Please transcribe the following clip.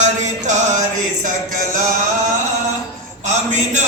तारी सकला. आम्ही.